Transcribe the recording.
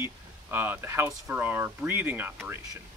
the house for our breeding operation.